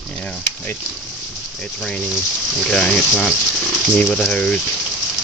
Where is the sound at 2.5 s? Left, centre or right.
Centre.